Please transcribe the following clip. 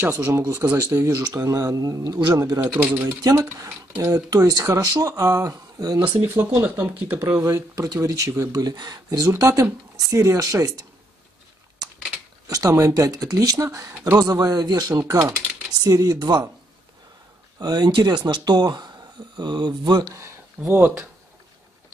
Сейчас уже могу сказать, что я вижу, что она уже набирает розовый оттенок. То есть хорошо, а на самих флаконах там какие-то противоречивые были результаты. Серия 6 штамма М5 отлично. Розовая вешенка серии 2. Интересно, что в вот.